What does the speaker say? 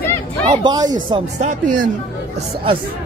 I'll buy you some. Stop being a.